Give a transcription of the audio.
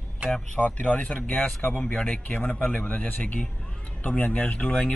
Tap साथ ही रही sir, gas का पंप यहाँ देख के मैंने पहले बताया जैसे कि, तो हम यहाँ गैस डलवाएंगे।